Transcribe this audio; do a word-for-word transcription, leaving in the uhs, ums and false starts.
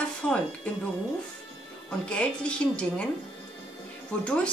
Erfolg im Beruf und geldlichen Dingen, wodurch